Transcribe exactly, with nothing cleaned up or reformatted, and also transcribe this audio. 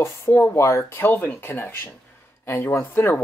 A four wire Kelvin connection, and you run thinner